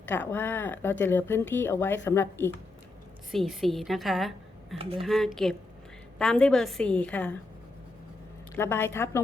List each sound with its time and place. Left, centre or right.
0.1 s speech: centre
3.3 s a woman's voice: centre
4.8 s speech: right
5.0 s a woman's voice: centre
8.5 s speech: centre